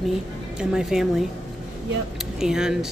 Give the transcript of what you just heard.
Me and my family. Yep. And.